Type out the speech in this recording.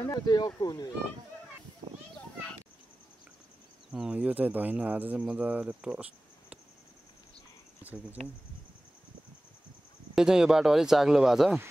यो चाहिँ धैना आज चाहिँ मजाले प्रस्ट चाहिँ। यो चाहिँ यो बाटो अलिक चाक्लो भएको छ।